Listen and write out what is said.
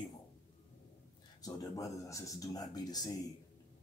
Evil. So dear brothers and sisters, do not be deceived.